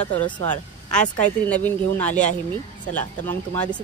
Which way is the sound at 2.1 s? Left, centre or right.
Left.